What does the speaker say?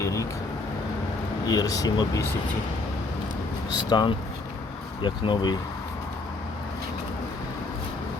Рік ERC Mobicity. Стан як новий.